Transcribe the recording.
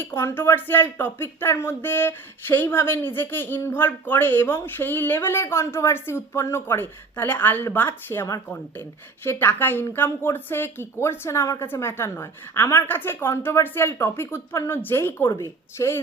Controversial টপিকটার মধ্যে সেইভাবে নিজেকে ইনভলভ করে এবং সেই লেভেলের কন্ট্রোভার্সি উৎপন্ন করে, তাহলে আলবাত সে আমার কন্টেন্ট। সে টাকা ইনকাম করছে কি করছে না আমার কাছে ম্যাটার নয়। আমার কাছে কন্ট্রোভার্সিয়াল টপিক উৎপন্ন যেই করবে সেই।